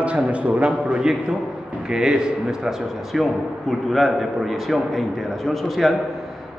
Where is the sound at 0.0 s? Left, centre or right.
Right.